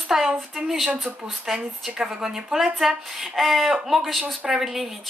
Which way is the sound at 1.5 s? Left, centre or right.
Centre.